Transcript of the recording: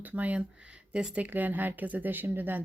Unutmayın. Destekleyen herkese de şimdiden.